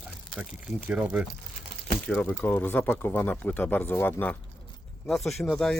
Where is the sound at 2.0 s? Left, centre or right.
Centre.